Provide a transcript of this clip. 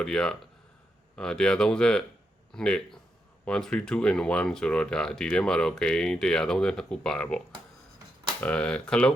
ဒီက132 132 in 1ဆိုတော့ဒါဒီထဲမှာတော့ game 132ခုပါတယ်ပေါ့။အဲခလုတ်။